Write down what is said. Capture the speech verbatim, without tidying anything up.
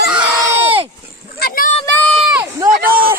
No. No.